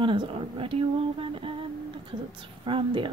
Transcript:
One is already woven in because it's from the